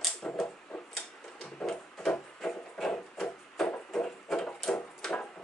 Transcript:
(no speech)